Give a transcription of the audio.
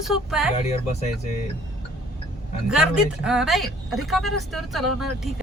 सोपं आहे. गाडीवर बसायचे आणि गर्दीत चालवायचे. नाही, रिकाम्या रस्त्यावर चालवणं ठीक.